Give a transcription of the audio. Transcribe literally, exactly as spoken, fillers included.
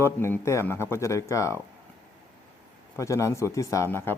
ลดหนึ่งแต้มนะครับ ก็จะได้เก้า เพราะฉะนั้นสูตรที่สามนะครับ